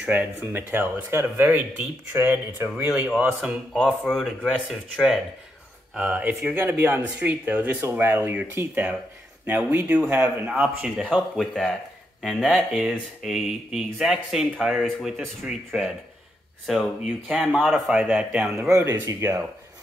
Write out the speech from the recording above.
Tread from Metel. It's got a very deep tread. It's a really awesome off-road aggressive tread. If you're going to be on the street though, this will rattle your teeth out. Now we do have an option to help with that, and that is the exact same tires with the street tread. So you can modify that down the road as you go.